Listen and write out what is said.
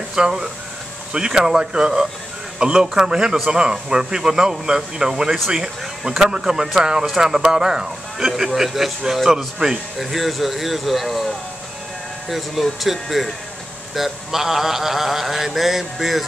So you kind of like a little Kermit Henderson, huh? Where people know, you know, when they see when Kermit come in town, it's time to bow down. That's right. That's right. So to speak. And here's a little tidbit that my name Biz.